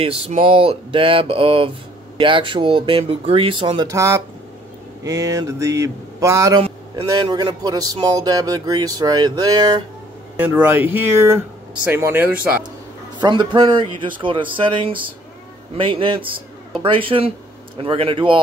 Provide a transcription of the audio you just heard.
A small dab of the actual Bambu grease on the top and the bottom. And then we're going to put a small dab of the grease right there and right here. Same on the other side. From the printer, you just go to settings, maintenance, calibration, and we're going to do all.